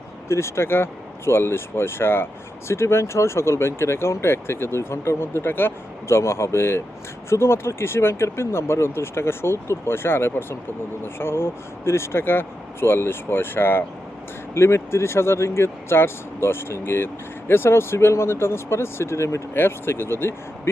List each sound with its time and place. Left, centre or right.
0.3 s speech: left
19.5 s speech: left